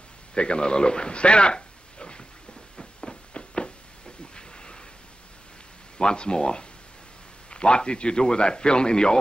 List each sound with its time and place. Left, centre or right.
0.3 s a man's voice: left
2.8 s a sound: left
5.9 s a man's voice: left